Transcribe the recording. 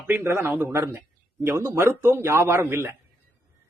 அப்படின்றத நான் வந்து உணர்ந்தேன். இங்க வந்து மருத்துவம் வியாபாரம் இல்லை.